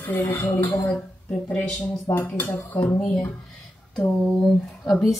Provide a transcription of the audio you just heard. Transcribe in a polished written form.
फिर थोड़ी बहुत प्रिपरेशंस बाकी सब करनी है। तो अभी।